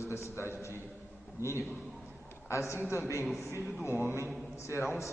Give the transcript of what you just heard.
Da cidade de Nínive, assim também o Filho do Homem será um.